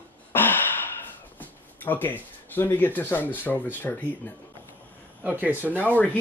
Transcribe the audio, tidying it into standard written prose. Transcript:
Okay, so let me get this on the stove and start heating it. Okay, so now we're